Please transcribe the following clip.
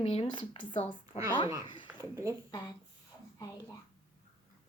Sürpriz olsun o da. Aynen. Sürpriz. Evet. Öyle.